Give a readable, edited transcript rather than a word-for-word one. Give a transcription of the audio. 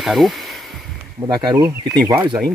Mandacaru, aqui tem vários ainda.